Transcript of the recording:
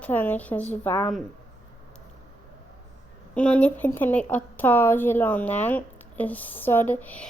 Ten jak się nazywa? No nie pamiętam jak o to zielone. Sorry.